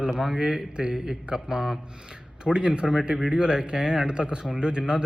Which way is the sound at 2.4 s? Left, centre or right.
Right.